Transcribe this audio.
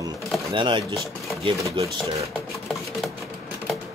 And then I just give it a good stir.